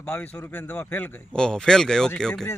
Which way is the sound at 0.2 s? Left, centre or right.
Left.